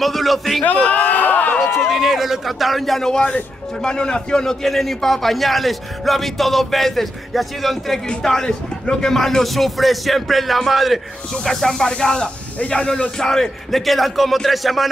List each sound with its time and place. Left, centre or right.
0.0 s speech: centre
0.8 s a sound: left
1.9 s speech: centre
11.4 s speech: centre
13.3 s speech: centre